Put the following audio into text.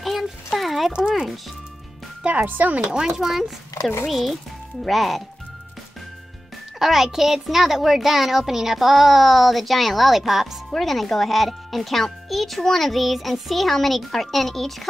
And 5 orange. There are so many orange ones. 3 red. All right, kids, now that we're done opening up all the giant lollipops, we're going to go ahead and count each one of these and see how many are in each color.